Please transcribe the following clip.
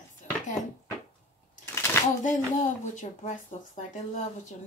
Okay? Oh, they love what your breast looks like. They love what your